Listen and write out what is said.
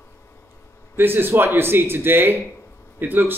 This is what you see today. It looks